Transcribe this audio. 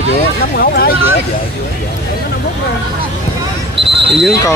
Chưa. 5 phút rồi. Chưa hết giờ, chưa hết giờ. Dưới con.